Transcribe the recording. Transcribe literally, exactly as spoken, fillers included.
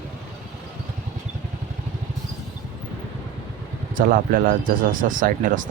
चला, आपल्याला जसं जसं साईडने रस्ता.